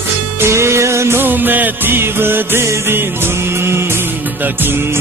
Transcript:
එය නොමැතිව දෙවිඳුන් දකින්.